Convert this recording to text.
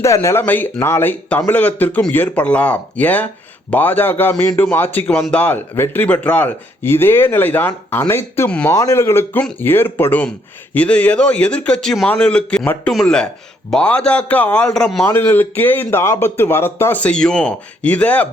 இந்த நிலைமை நாளை தமிழகத்திற்கும் ஏற்படலாம். ஏன்? பாஜக மீண்டும் ஆட்சிக்கு வந்தால், வெற்றி பெற்றால் இதே நிலைதான் அனைத்து மாநிலங்களுக்கும் ஏற்படும். இது ஏதோ எதிர்க்கட்சி மாநிலங்களுக்கு மட்டுமல்ல, பாஜக ஆள்ற மாநிலங்களுக்கே இந்த ஆபத்து வரத்தான் செய்யும். இதை